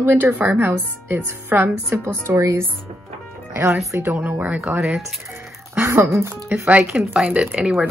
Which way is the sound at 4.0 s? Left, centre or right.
Right.